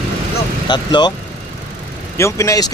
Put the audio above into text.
Tatlo? Yung pinais.